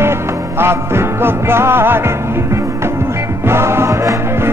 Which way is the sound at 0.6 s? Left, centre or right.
Right.